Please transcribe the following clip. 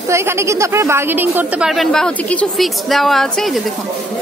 তো এখানে কিন্তু আপনারা বার্গেনিং করতে পারবেন বা হচ্ছে কিছু ফিক্সড দেওয়া আছে। এই যে দেখুন।